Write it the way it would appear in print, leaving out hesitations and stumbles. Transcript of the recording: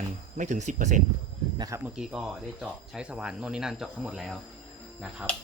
ไม่ถึง 10%นะครับ เมื่อกี้ก็ได้เจาะใช้สว่านโน่นนี่นั่นเจาะทั้งหมดแล้ว นะครับ